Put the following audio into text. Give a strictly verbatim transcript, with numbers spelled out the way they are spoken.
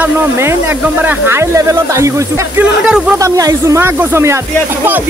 Main একদম মানে high লেভেলত আহি গৈছো, এক কিলোমিটাৰ ওপৰত আমি আহিছো। মা কচম, ইয়াত।